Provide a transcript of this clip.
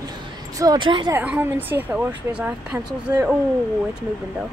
So I'll try that at home and see if it works because I have pencils there. Oh, it's moving though.